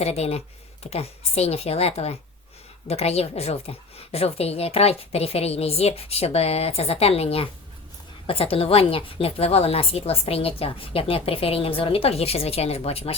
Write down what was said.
Середини таке синє, фіолетове, до країв жовте. Жовтий край, периферійний зір, щоб це затемнення, оце тонування не впливало на світло сприйняття. Як не як периферійним зором і так гірше, звичайно ж, бачимо.